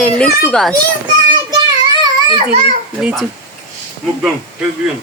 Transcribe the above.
লিচু গাছ, এই যে লিচু। মুখদম।